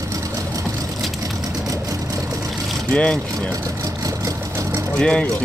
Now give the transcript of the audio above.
Pięknie. Pięknie.